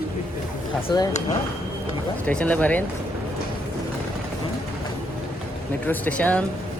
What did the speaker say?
असं आहे स्टेशनला भरेल, मेट्रो स्टेशन.